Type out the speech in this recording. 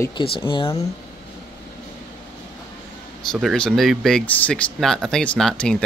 Lake is in. So there is a new big I think it's 19,000.